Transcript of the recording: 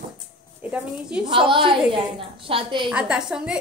এটা আমি নিয়েছি সবজি থেকে। না সাথে আর তার সঙ্গে।